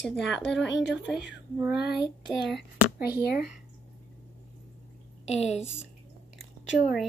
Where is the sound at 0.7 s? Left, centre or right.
Left.